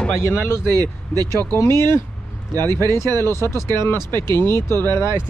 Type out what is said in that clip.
Para llenarlos de chocomil, a diferencia de los otros que eran más pequeñitos, ¿verdad? Este